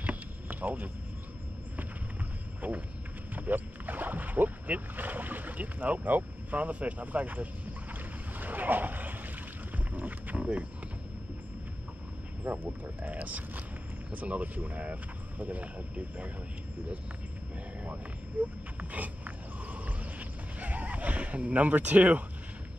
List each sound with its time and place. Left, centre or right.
0.0 s vehicle: right
2.6 s speech: right
3.3 s speech: right
7.9 s boat: right
9.9 s a sound: right
10.4 s speech: right
12.4 s speech: right
13.0 s speech: right
18.4 s speech: right
18.8 s music: right